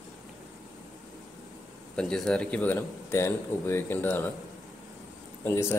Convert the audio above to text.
പഞ്ചസാരയ്ക്ക് പകരം തേൻ ഉപയോഗിക്കേണ്ടതാണ്. പഞ്ചസാര.